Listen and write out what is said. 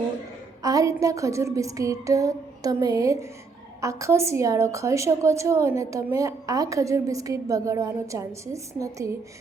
આ રીતના ખજૂર બિસ્કિટ તમે આખો શિયાળો ખાઈ શકો છો અને તમે આ ખજૂર બિસ્કિટ બગડવાનો ચાન્સીસ નથી.